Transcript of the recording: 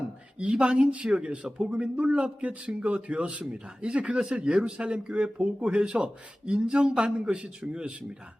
이방인 지역에서 복음이 놀랍게 증거되었습니다. 이제 그것을 예루살렘 교회에 보고해서 인정받는 것이 중요했습니다.